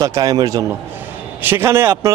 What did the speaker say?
কায়েমের জন্য। সেখানে আপনারা।